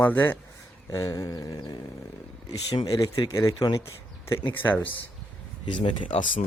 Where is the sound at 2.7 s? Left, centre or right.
Left.